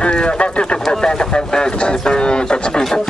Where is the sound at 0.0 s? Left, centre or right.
Left.